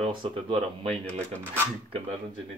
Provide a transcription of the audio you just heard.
O să te doară mâinile când ajungi în.